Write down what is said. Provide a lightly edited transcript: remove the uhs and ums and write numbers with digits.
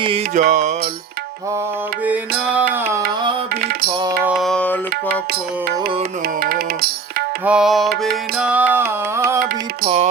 জল হবে না বিফল কখনো, হবে না বিফল।